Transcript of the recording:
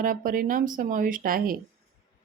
परिणाम समाविष्ट आहे.